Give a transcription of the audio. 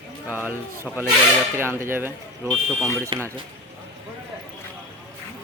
কাল সকালে জলযাত্রী আনতে যাবে, road show competition আছে।